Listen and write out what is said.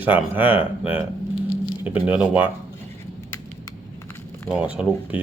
35นะ นี่เป็นเนื้อนวะ หล่อฉลุปี